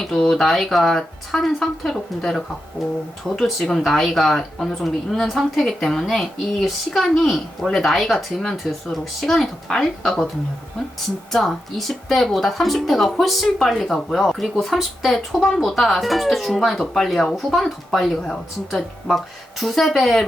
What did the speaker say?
도 나이가 찬 상태로 군대를 갔고 저도 지금 나이가 어느 정도 있는 상태이기 때문에 이 시간이 원래 나이가 들면 들수록 시간이 더 빨리 가거든요, 여러분. 진짜 20대보다 30대가 훨씬 빨리 가고요. 그리고 30대 초반보다 30대 중반이 더 빨리 가고 후반이 더 빨리 가요. 진짜 막 두세 배로.